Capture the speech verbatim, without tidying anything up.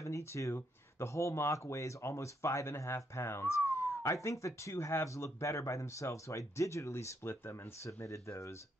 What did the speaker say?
Seventy-two. The whole M O C weighs almost five and a half pounds. I think the two halves look better by themselves, so I digitally split them and submitted those.